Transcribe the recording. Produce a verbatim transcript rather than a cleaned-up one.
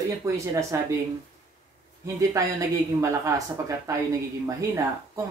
Yun po yung sinasabing hindi tayo nagiging malakas sapagkat tayo nagiging mahina kung